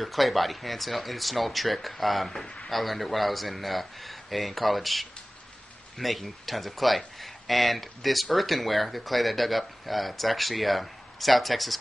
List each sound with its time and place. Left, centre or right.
0.0 s speech: centre
2.4 s speech: centre
2.7 s speech: centre